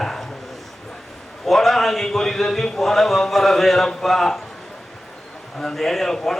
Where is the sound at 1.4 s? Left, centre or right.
Centre.